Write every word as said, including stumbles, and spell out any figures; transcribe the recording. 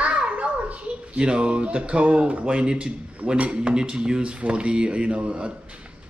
You know, the code what you need to what you need to use for the you know uh,